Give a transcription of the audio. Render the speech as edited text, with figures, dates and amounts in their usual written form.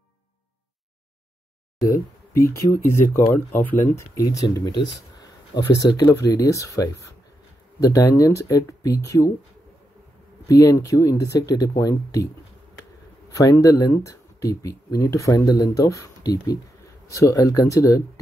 The PQ is a chord of length 8 centimeters of a circle of radius 5. The tangents at PQ, P and Q intersect at a point T. Find the length TP. We need to find the length of TP. So I'll consider